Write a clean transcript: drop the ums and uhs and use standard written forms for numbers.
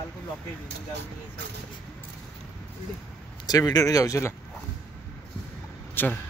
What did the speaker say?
ସେ ଭିଡ଼ିଓରେ ଯାଉଛି ହେଲା। ଚାଲ।